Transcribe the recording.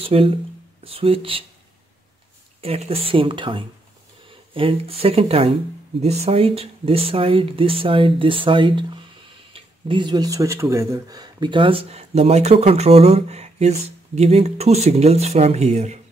Will switch at the same time, and second time this side, this side, this side, this side, these will switch together because the microcontroller is giving two signals from here.